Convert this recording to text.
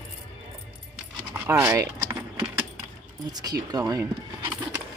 All right, let's keep going.